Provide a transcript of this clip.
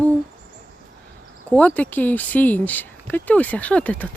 Котики і всі інші. Катюся, що ти тут?